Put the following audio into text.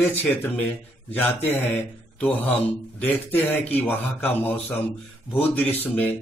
क्षेत्र में जाते हैं तो हम देखते हैं कि वहां का मौसम भूदृश्य में।